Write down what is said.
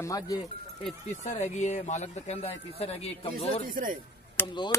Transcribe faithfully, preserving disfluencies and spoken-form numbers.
مجھ ایہہ تیسر ہیگی ہے، مالک تاں کہندا ہے تیسر ہیگی ہے، کمزور۔ تیسرے۔ کمزور۔